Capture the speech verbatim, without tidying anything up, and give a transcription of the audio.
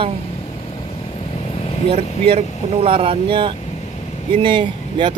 Biar biar penularannya ini lihat.